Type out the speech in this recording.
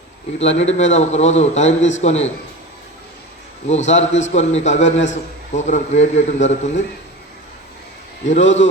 వీటిలన్నిటి మీద ఒకరోజు టైం తీసుకొని ఇంకొకసారి తీసుకొని మీకు awareness programme create చేయడం జరుగుతుంది. ఈరోజు.